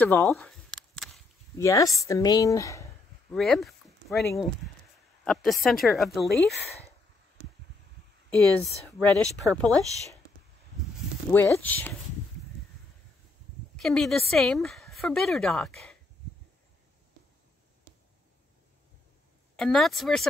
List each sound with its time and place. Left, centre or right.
0.0 s a sound: centre
1.6 s speech: centre
3.3 s a sound: centre
5.2 s speech: centre
8.3 s speech: centre
11.3 s speech: centre
13.7 s speech: centre
19.5 s speech: centre